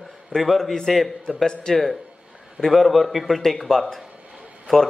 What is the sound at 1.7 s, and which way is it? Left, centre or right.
Speech, left.